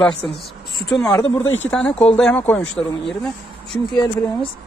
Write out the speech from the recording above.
Hatırlarsınız. Sütun vardı. Burada iki tane kol dayama koymuşlar onun yerine. Çünkü el frenimiz.